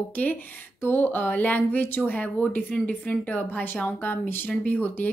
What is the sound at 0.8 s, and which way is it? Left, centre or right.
Speech, left.